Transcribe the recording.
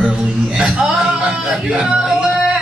Early and Oh, you know what?